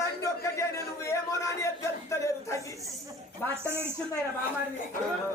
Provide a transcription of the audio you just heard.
అన్ని ఒక్కటేనే, నువ్వు ఏమోనా అని తెలుస్తలేదు తల్లి. బట్టలు ఇడిచింది బామ్మారిది.